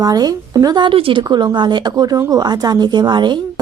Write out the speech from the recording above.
ပါတယ်။အမျိုးသားတို့ကြီးတစ်ခုလုံးကလည်းအကိုထွန်းကိုအားကျနေခဲ့ပါတယ်။